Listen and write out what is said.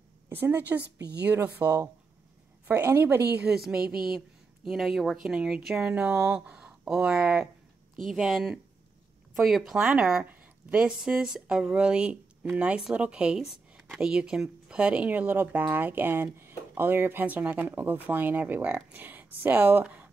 Isn't that just beautiful? For anybody who's maybe, you know, you're working on your journal or even for your planner, this is a really nice little case that you can put in your little bag and all your pens are not going to go flying everywhere. So